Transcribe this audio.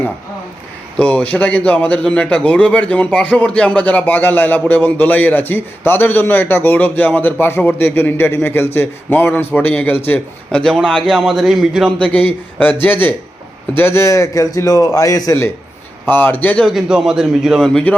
তো সেটা কিন্তু আমাদের জন্য একটা গৌরবের। যেমন পার্শ্ববর্তী আমরা যারা বাগা, লায়লাপুর এবং দোলাইয়ের আছি, তাদের জন্য একটা গৌরব যে আমাদের পার্শ্ববর্তী একজন ইন্ডিয়া টিমে খেলছে, মোহামেডান স্পোর্টিংয়ে খেলছে। যেমন আগে আমাদের এই মিজোরাম থেকেই যে যে খেলছিল আইএসএলে, আর জেজেও কিন্তু আমাদের মিজোরামের।